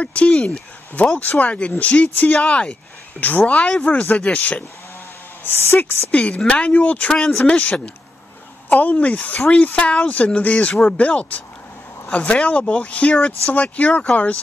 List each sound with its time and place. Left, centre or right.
0.0 s speech: left
6.1 s speech: left